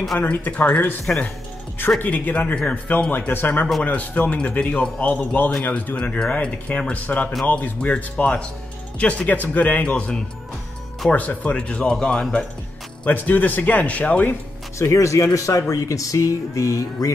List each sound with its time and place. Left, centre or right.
0.2 s speech: left
2.0 s speech: left
3.1 s speech: left
5.5 s speech: centre
13.0 s speech: left
14.8 s speech: left